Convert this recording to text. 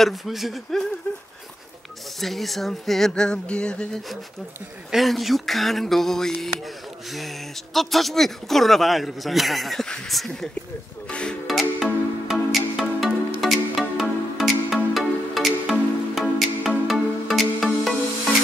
Say something, I'm giving up. And you can't go. Yes. Don't touch me! Coronavirus.